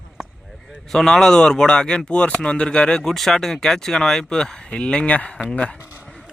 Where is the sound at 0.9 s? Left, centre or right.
Centre.